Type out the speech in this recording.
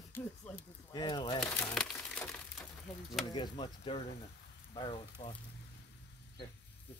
It's like this. Yeah, last time. You want to get as much dirt in the barrel as possible. Here, just.